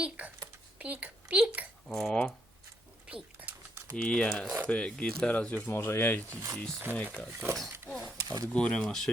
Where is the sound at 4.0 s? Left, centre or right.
Centre.